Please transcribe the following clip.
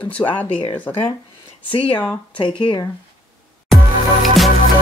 To ideas, okay? See y'all. Take care.